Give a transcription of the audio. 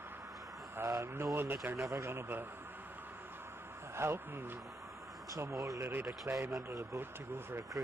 Knowing that you're never going to be helping some old lady to climb into the boat to go for a cruise.